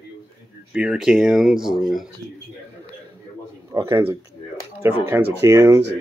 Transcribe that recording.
Beer cans and all kinds of different kinds of cans.